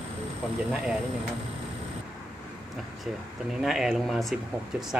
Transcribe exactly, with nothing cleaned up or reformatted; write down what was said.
ความเย็นหน้าแอร์นิดนึงครับ โอเค ตอนนี้หน้าแอร์ลงมา สิบหกจุดสาม